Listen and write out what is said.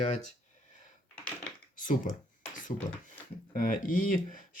Супер, супер. І